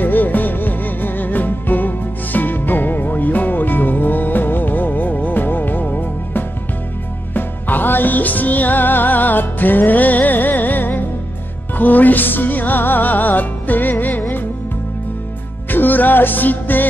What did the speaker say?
星の夜よ。愛し合って恋し合って暮らして。